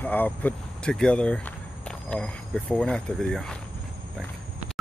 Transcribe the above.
I'll put together a before and after video. Thank you.